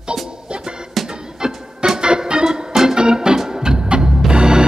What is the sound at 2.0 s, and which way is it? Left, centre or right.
Organ, right.